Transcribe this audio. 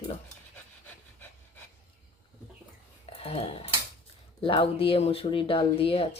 হ্যাঁ, লাউ দিয়ে মুসুরি ডাল দিয়ে।